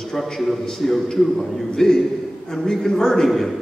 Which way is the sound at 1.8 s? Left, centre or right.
Centre.